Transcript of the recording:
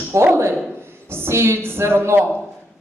Школи сіють зерно.